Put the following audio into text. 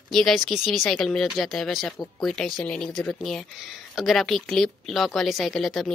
ये गाइस किसी भी साइकिल में लग जाता है, वैसे आपको कोई टेंशन लेने की ज़रूरत नहीं है। अगर आपकी क्लिप लॉक वाले साइकिल है तब।